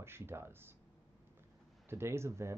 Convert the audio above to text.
What she does. Today's event